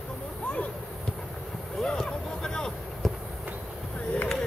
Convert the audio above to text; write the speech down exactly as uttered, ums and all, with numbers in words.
Boa, gol, Carioca.